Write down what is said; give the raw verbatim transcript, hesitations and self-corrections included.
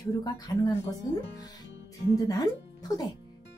교류가 가능한 것은 든든한 토대.